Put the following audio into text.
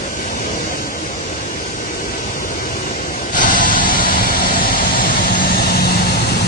(no speech)